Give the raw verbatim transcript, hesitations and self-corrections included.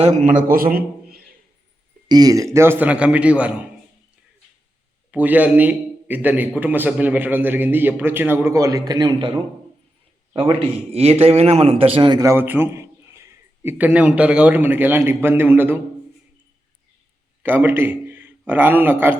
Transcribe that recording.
మన కోసం ఈ దేవస్థాన కమిటీ వారు పూజారిని, ఇద్దరిని కుటుంబ సభ్యులను పెట్టడం జరిగింది. ఎప్పుడు వచ్చినా కూడా వాళ్ళు ఇక్కడనే ఉంటారు. కాబట్టి ఏ టైం అయినా మనం దర్శనానికి రావచ్చు. ఇక్కడనే ఉంటారు కాబట్టి మనకి ఎలాంటి ఇబ్బంది ఉండదు. కాబట్టి రానున్న కార్తీక.